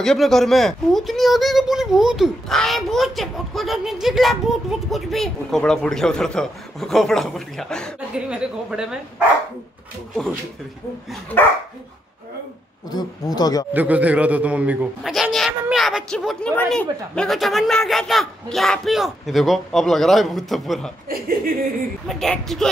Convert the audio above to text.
गया अपने घर में। भूत नहीं आ गई बोली भूत। भूत से भूत को तो नहीं दिख रहा, भूत भूत कुछ भी। वो खोपड़ा फूट गया उधर तो, वो खोपड़ा फूट गया। लग गई मेरे खोपड़े में। उधर भूत आ गया। देखो देख रहा था तो मम्मी को। मजा नहीं आया मम्मी, आप अच्छी भूत नहीं बनी। मेरे को समझ में आ गया था कि आप ही हो। ये देखो अब लग रहा है भूत तो पूरा। मैं देखती तो।